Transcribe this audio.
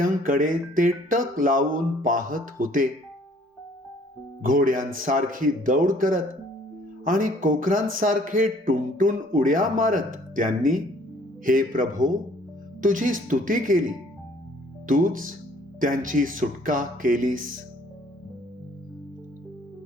कडे ते टक लावून पाहत होते. घोड्यांसारखी दौड करत आणि कोकरांसारखे टुणटुण उड्या मारत त्यांनी हे प्रभो तुझी स्तुती केली. तूच त्यांची सुटका केलीस.